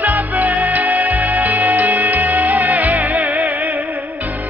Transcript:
Saber.